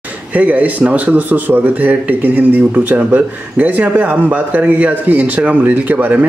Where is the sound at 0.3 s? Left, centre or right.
Right.